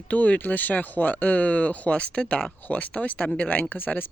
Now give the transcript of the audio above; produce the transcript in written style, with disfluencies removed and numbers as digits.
Квітують лише хости, да, хоста, ось там біленька зараз.